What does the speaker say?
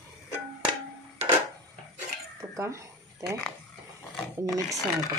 ಬೊಕ್ಕ ಒಂಜಿ ಮಿಕ್ಸ್ ಮಲ್ಪುಗ.